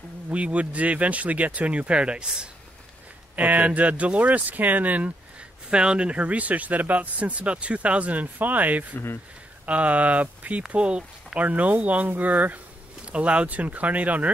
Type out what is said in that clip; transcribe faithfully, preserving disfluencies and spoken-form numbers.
We would eventually get to a new paradise. And uh, Dolores Cannon found in her research that about since about two thousand five, Mm-hmm. uh, people are no longer allowed to incarnate on Earth.